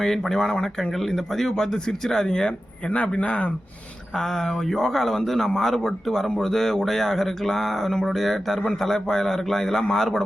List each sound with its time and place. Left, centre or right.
0.0 s speech: centre
3.2 s speech: left
4.1 s speech: centre